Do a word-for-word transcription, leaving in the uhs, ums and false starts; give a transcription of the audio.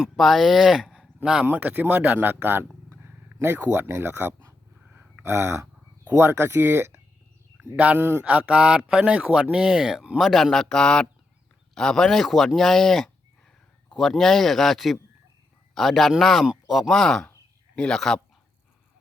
ไป น้ำมันก็สิมาดันอากาศ ในขวดนี่แหละครับ อ่าขวดก็สิ ดันอากาศภายในขวดนี้มาดันอากาศ อ่าภายในขวดใหญ่ ขวดใหญ่ก็สิ อ่าดันน้ำออกมา นี่แหละครับ